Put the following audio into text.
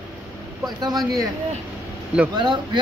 पैसा मांगी है। लो।